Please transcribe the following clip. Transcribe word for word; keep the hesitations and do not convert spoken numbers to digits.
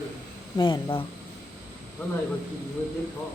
แม่นบ่ มันให้คนกินมื้อเจ็บท้อง.